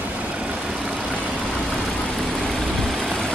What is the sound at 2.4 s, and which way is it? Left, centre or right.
Vehicle, centre.